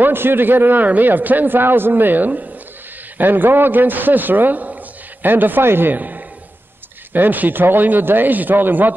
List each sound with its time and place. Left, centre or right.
0.0 s a man's voice: right
5.9 s a man's voice: right